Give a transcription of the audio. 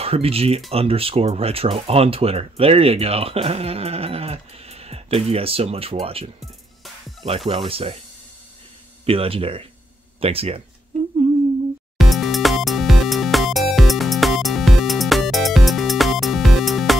RBG_retro on Twitter. There you go. Thank you guys so much for watching. Like we always say, be legendary. Thanks again.